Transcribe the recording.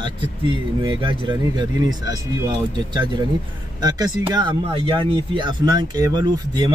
Achitti nu eegaa jiranii, gariinis asii waa hojjechaa jiranii. Akkasii gaa amma Ayyaanii fi Afnaan qeebaluuf deemaa.